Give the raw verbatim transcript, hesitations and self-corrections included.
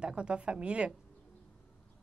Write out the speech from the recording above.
Com a tua família.